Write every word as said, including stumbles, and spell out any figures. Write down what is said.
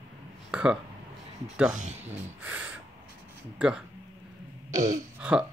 K, D, F, G, H.